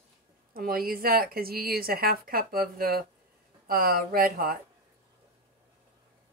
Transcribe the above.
I'm going to use that because you use a half cup of the Red Hot.